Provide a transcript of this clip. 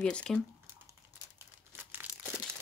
Советским.